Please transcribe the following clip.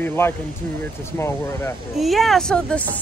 Likened to It's a Small World After All. Yeah, so the